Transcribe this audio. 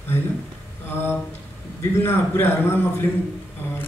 होइन। विभिन्न कुराहरूमा म फिल्म।